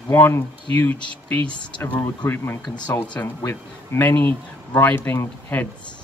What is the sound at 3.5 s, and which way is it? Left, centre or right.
Speech, left.